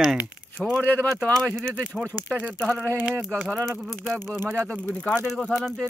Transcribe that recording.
छोड़ दे तो तमाम ऐसे छोड़ छुट्टा से टहल रहे हैं गौशाला मजा तो निकाल दे गौशाला।